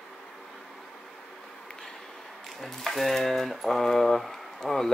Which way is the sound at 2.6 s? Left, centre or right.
Centre.